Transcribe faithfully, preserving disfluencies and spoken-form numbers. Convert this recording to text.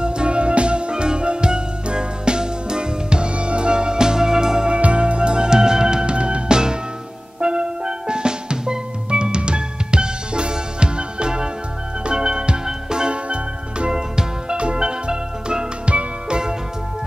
(no speech)